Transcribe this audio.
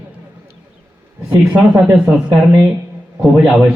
શિક્ષણ સાથે સંસ્કારની ખૂબ જ આવશ્યક.